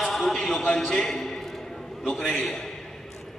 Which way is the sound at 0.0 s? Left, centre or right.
Centre.